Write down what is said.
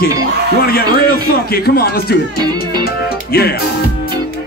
You want to get real funky? Come on, let's do it. Yeah.